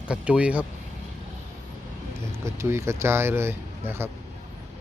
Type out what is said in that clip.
กระจุยครับ แตกกระจุยกระจายเลยนะครับ